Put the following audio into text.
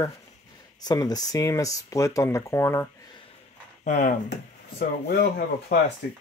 Some of the seam is split on the corner. So it will have a plastic